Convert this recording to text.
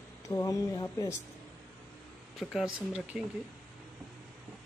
तो हम यहाँ पे इस प्रकार से हम रखेंगे।